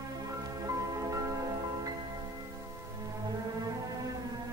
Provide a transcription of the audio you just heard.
(no speech)